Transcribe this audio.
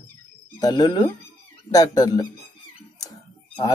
తల్లులు డాక్టర్లు.